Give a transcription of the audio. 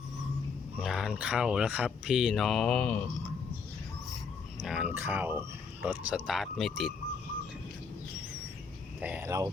งานเข้าแล้วครับพี่น้อง งานเข้ารถสตาร์ทไม่ติด แต่เรา